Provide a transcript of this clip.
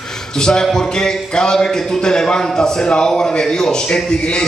¿Tú sabes por qué? Cada vez que tú te levantas a hacer la obra de Dios, esta iglesia.